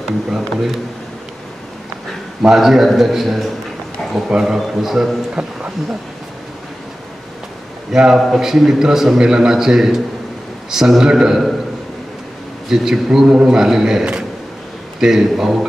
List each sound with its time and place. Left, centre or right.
0.0 s a man's voice: centre
2.4 s a man's voice: centre
4.6 s a man's voice: centre
5.3 s a man's voice: centre
7.9 s a man's voice: centre
12.6 s a man's voice: centre